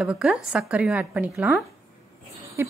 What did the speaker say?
அளவுக்கு சர்க்கரையும் ஆட் பண்ணிக்கலாம்.